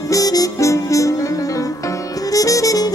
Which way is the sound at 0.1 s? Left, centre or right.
Left.